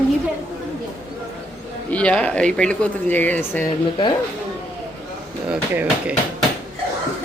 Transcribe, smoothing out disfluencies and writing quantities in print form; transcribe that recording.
ఇయ్యా ఈ పెళ్లి కూతురు చేసేందుకు. Okay okay.